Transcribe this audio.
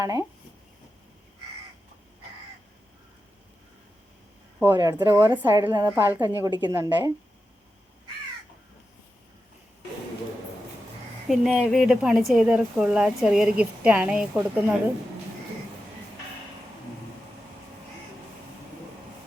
ഓരോരുത്തർ ഓരോ സൈഡിൽ നിന്ന് പാൽക്കഞ്ഞി കുടിക്കുന്നുണ്ട്. പിന്നെ വീട് പണി ചെയ്തവർക്കുള്ള ചെറിയൊരു ഗിഫ്റ്റാണ് ഈ കൊടുക്കുന്നത്.